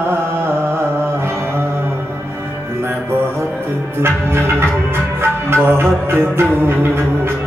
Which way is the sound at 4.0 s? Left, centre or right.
Right.